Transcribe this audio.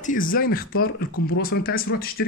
إزاي نختار ال compressor؟ انت عايز تروح تشتري.